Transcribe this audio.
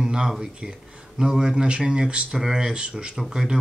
Навыки, новое отношение к стрессу, чтобы когда